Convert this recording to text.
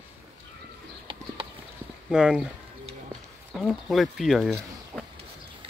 Nan. No, glej, pija je.